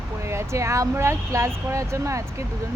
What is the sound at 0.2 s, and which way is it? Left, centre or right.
Speech, right.